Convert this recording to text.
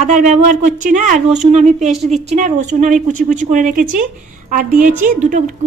আদার ব্যবহার করছি না, আর রসুন আমি পেস্ট দিচ্ছি না, রসুন আমি কুচি কুচি করে রেখেছি। আর দিয়েছি দুটো।